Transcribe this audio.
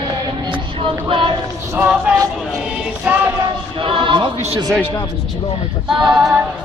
Mogliście zejść na dół, kilometr.